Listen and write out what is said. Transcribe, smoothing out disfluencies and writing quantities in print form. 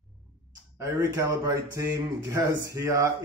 Hey, Recalibrate team, Gaz here.